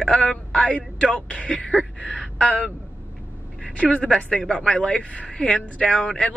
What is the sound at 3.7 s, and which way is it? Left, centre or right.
Speech, centre.